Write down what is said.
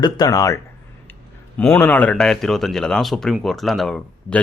அடுத்த நாள் 3/4/2025 தான் சுப்ரீம் கோர்ட்டில் அந்த.